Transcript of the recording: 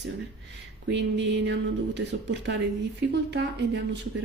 Quindi ne hanno dovute sopportare di difficoltà e le hanno superate.